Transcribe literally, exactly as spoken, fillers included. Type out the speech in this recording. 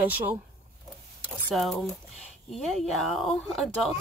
Special. So yeah, y'all, adult.